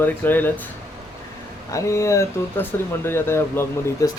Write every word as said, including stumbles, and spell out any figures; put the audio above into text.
कळेलच. आणि तुर्तास तरी मंडळी, आता या ब्लॉगमध्ये इथेच.